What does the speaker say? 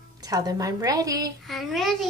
Tell them I'm ready. I'm ready.